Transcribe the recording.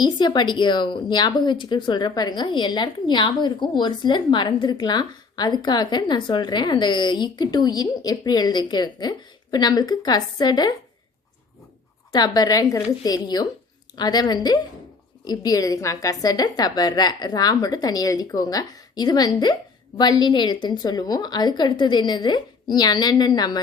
ஈஸியாக படிக்க ஞாபகம் வச்சுக்க சொல்கிற பாருங்க. எல்லாருக்கும் ஞாபகம் இருக்கும், ஒரு சிலர் மறந்துருக்கலாம். அதுக்காக நான் சொல்கிறேன். அந்த இக்கு டு இன் எப்படி எழுதிக்கிறது. இப்போ நம்மளுக்கு கசட தபரங்கிறது தெரியும். அதை வந்து இப்படி எழுதிக்கலாம். கசட தபர, ரா மட்டும் தனி எழுதிக்கோங்க. இது வந்து வல்லின எழுத்துன்னு சொல்லுவோம். அதுக்கு அடுத்தது என்னது? ஞனன நம.